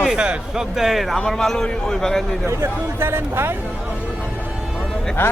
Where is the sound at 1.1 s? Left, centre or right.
Centre.